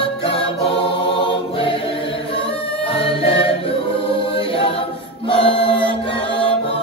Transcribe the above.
Makabongwe, hallelujah.